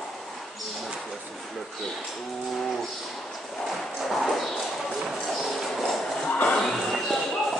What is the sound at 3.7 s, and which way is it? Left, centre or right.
Clip-clop, centre.